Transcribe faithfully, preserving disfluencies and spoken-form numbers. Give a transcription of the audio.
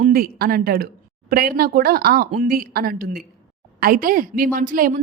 ఉంది అని అంటాడు. ప్రేరణ కూడా ఆ ఉంది అని అంటుంది. అయితే మీ మనసులో ఏముందో.